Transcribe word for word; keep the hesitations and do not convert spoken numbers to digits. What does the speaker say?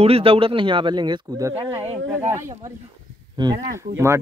थोड़ी दौड़त नहीं आवे लेंगे कूदत। चलना ए प्रकाश। हम्म।